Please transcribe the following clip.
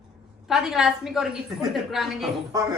பாத்தீங்களா, அஸ்மிக்கு ஒரு கிஃப்ட் கொடுத்துருக்காங்க. வாங்க.